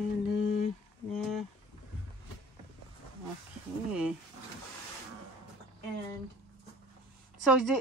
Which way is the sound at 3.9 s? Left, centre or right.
Centre.